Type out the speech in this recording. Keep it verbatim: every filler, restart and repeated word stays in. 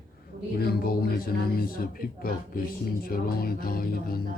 우리는 복음을 전하면서 핍박, 배신, 조롱을 당하기도 한다.